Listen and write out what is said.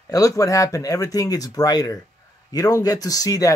And look what happened. Everything gets brighter. You don't get to see that.